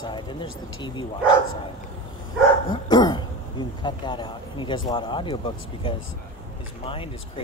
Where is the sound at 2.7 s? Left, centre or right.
Centre.